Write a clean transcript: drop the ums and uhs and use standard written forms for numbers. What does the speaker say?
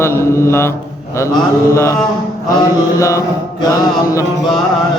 আল্লাহ আল্লাহ আল্লাহ। क्या।